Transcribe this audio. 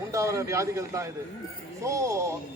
உண்டாகிற வியாதிகள் தான் இது. ஸோ.